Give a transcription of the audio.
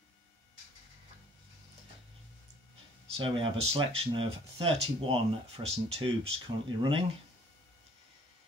So we have a selection of 31 fluorescent tubes currently running.